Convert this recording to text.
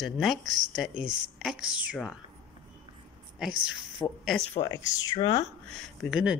The next, that is extra. S for extra, we're going to